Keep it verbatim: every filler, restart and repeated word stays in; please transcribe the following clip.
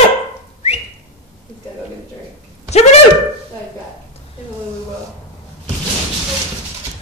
He's gotta go get a drink. Super. Oh, he's back. In the Lulu will.